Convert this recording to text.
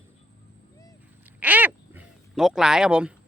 นกหลายครับผม